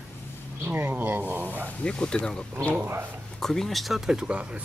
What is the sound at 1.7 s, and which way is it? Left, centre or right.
Speech, centre.